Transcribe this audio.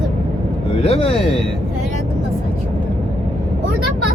Öyle mi? Öğrendim nasıl açıldığını. Oradan.